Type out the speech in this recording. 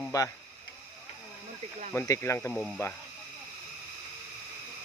Muntik lang. Muntik lang tumumba.